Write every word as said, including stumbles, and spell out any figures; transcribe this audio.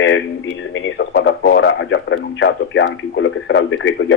Il ministro Spadafora ha già preannunciato che anche in quello che sarà il decreto di